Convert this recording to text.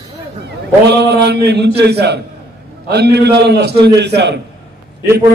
పోలవరాన్ని ముంచేశారు, అన్ని విధాలు నష్టం చేశారు. ఇప్పుడు.